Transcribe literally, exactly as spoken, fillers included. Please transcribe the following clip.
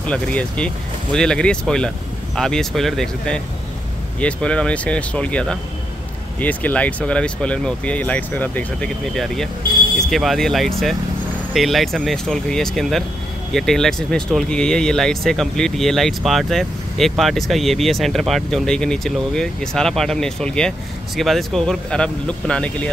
लग रही है इसकी, मुझे लग रही है स्पॉइलर। आप ये स्पॉइलर देख सकते हैं, ये स्पॉइलर हमने इसके इंस्टॉल किया था। ये इसकी लाइट्स वगैरह भी स्पॉइलर में होती है। ये लाइट्स वगैरह आप देख सकते हैं कितनी प्यारी है। इसके बाद ये लाइट्स है, टेल लाइट्स हमने इंस्टॉल की है इसके अंदर। ये टेल लाइट्स इसमें इंस्टॉल की गई है। ये लाइट्स है कंप्लीट, ये लाइट्स पार्ट है, एक पार्ट इसका ये भी है सेंटर पार्ट जो हुंडई के नीचे लोगों के, ये सारा पार्ट हमने इंस्टॉल किया है। इसके बाद इसको और अरब लुक बनाने के लिए।